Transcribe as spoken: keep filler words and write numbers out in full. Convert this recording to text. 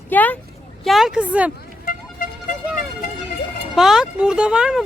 Gel. Gel kızım. Bak burada var mı?